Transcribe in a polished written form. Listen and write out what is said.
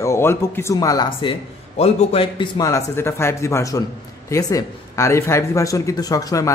অল্প কিছু মাল আছে, অল্প কয়েক পিস মাল আছে যেটা 5G version, ঠিক আছে। আর এই 5G version কিন্তু সবসময়।